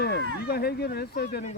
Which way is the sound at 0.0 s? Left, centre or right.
Left.